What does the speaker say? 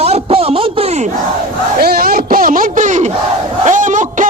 अर्थमंत्री, ए अर्थमंत्री, ए मुख्य.